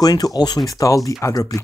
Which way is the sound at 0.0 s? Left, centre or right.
Left.